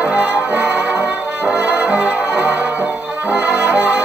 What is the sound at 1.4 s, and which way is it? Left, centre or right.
Brass instrument, centre.